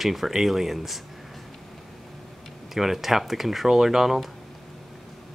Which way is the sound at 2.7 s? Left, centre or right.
Centre.